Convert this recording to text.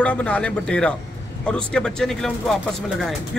बना लें बटेरा और उसके बच्चे निकले, उनको आपस में लगाएं। फिर।